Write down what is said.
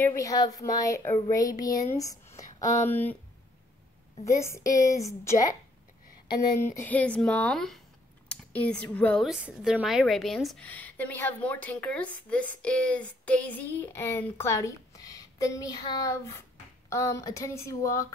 Here we have my Arabians. This is Jet, and then his mom is Rose. They're my Arabians. Then we have more Tinkers. This is Daisy and Cloudy. Then we have a Tennessee Walk.